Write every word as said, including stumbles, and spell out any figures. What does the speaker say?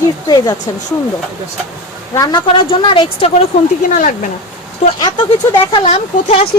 Gift পেয়ে যাচ্ছেন, সুন্দর। রান্না করার জন্য আর এক্সট্রা করে খুন্তি কিনা লাগবে না। তো এত কিছু দেখালাম, কোথায় আসলে?